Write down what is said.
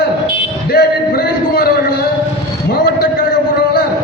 David Praveenkumar அவர்களே, மாவட்ட கழக பொருளாளர்.